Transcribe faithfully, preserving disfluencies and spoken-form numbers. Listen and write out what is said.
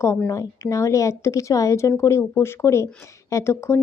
কম নয়, নাহলে এত কিছু আয়োজন করে উপোস করে এতক্ষণ।